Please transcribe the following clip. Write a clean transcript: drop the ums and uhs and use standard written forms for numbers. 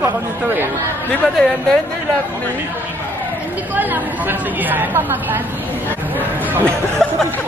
Ako nito eh. Di ba, Dayan? Dayan, do you love me? Hindi ko alam. Gusto ko pa mag-add.